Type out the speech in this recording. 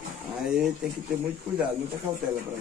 Aí tem que ter muito cuidado, muita cautela para